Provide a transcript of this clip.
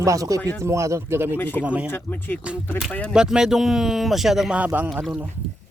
Baso ko, ipitin mo nga doon, gagamitin ko mamaya. May chicken tree pa yan eh. Ba't may dong masyadong mahaba ang ano, no?